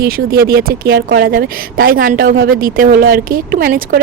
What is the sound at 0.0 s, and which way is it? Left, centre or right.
Speech, right.